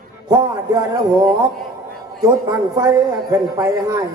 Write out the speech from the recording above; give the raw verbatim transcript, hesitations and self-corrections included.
พอเดือนละหก จุดบังไฟขึ้นไปให้